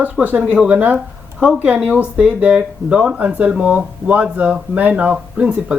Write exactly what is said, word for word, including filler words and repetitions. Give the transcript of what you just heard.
First ಕ್ವಶನ್ಗೆ ಹೋಗೋಣ. How can you say that Don Anselmo was a man of principle?